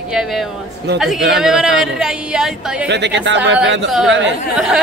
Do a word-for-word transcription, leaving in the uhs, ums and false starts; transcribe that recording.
Ya vemos. No, así que ya me van a ver ahí, ya estoy Fíjate que estábamos esperando. Mira,